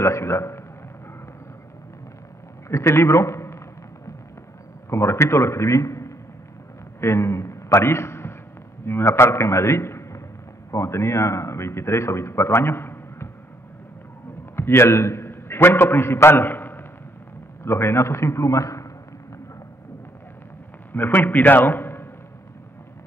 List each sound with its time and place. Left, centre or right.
0.0 s a man's voice: left
2.7 s a man's voice: left
4.8 s a man's voice: left
14.5 s a man's voice: left
20.9 s a man's voice: left